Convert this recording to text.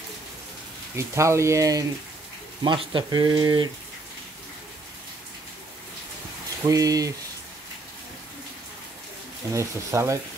Italian Masterfood squeeze, and there's the salad.